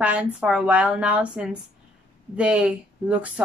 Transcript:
Pants for a while now since they look so